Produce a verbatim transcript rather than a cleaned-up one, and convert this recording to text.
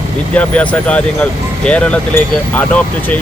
വിദ്യാഭ്യാസ കാര്യങ്ങൾ കേരളത്തിലേക്ക് അഡോപ്റ്റ് ചെയ്യുക.